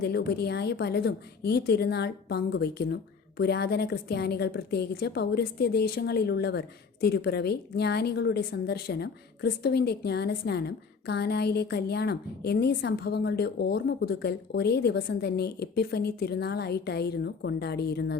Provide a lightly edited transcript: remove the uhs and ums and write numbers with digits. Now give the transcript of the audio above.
ഉപരിയായ പലതും ഈ തിരുനാൾ പങ്കുവയ്ക്കുന്നു. പുരാതന ക്രിസ്ത്യാനികൾ, പ്രത്യേകിച്ച് പൗരസ്ത്യ ദേശങ്ങളിലുള്ളവർ, തിരുപ്പിറവി, ജ്ഞാനികളുടെ സന്ദർശനം, ക്രിസ്തുവിന്റെ ജ്ഞാനസ്നാനം, കാനായിലെ കല്യാണം എന്നീ സംഭവങ്ങളുടെ ഓർമ്മ പുതുക്കൽ ഒരേ ദിവസം തന്നെ എപ്പിഫനി തിരുനാളായിട്ടായിരുന്നു കൊണ്ടാടിയിരുന്നത്.